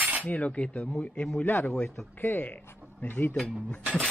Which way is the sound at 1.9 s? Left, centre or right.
Left.